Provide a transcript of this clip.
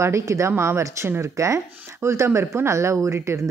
வடைக்கு தான் மாவு அரைச்சின்னு இருக்கேன். உளுத்தம்பருப்பும் நல்லா ஊறிட்டு இருந்தது.